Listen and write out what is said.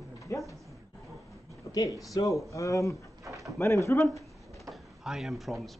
Yeah. Okay, so my name is Ruben. I am from